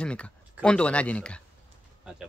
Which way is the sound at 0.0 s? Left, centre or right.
Centre.